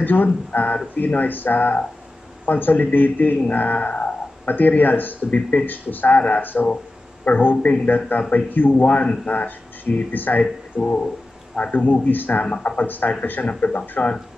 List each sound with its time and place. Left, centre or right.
0.0 s speech: left
4.5 s speech: left
5.7 s speech: left
8.5 s speech: left
10.4 s speech: left
11.7 s speech: left